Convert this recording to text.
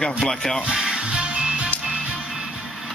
Got blackout.